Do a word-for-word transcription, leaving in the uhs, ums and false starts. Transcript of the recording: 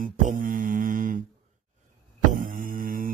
Boom. Boom.